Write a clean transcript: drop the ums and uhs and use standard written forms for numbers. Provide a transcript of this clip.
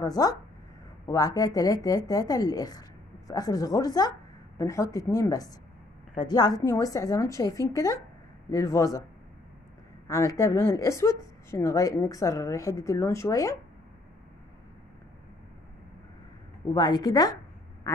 خرزات، وبعد كده 3 3 3 للآخر. في آخر غرزه بنحط 2 بس. فدي عطتني وسع زي ما أنتم شايفين كده للفازه. عملتها باللون الأسود عشان نكسر حده اللون شوية. وبعد كده.